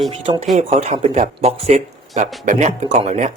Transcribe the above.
พี่ต้องเทพเขาทำเป็นแบบ box set แบบเนี้ยเป็นกล่องแบบเนี้ย